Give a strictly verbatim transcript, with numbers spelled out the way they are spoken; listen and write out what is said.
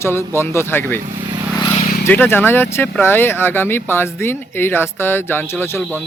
বন্ধ থাকবে। যেটা জানা যাচ্ছে, প্রায় আগামী পাঁচ দিন এই রাস্তায় যান চলাচল বন্ধ।